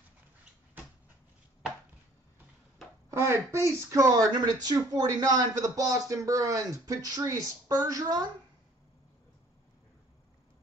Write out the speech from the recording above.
All right, base card number to 249 for the Boston Bruins, Patrice Bergeron.